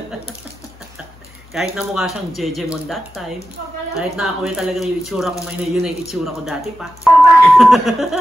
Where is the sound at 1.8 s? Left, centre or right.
Centre.